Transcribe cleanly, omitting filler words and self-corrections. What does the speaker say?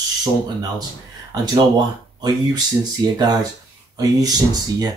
Something else. And do you know what? Are you sincere, guys? Are you sincere?